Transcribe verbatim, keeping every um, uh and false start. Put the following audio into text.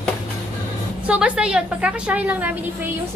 So, basta yun, pagkakasyahin lang namin ni Faye yung